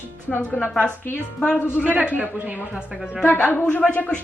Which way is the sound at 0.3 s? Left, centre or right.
Left.